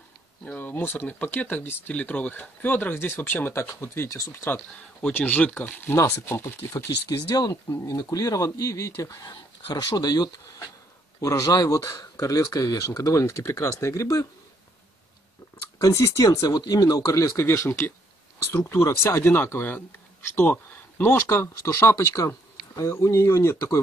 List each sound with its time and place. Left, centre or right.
0.6 s speech: left
5.1 s speech: left
5.9 s speech: left
7.1 s speech: left
7.7 s speech: left
15.8 s speech: left
19.3 s speech: left